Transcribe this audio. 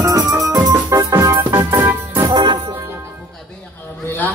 Kampung KB yang alhamdulillah.